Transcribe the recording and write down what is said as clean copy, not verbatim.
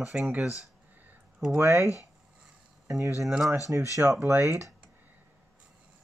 My fingers away and using the nice new sharp blade.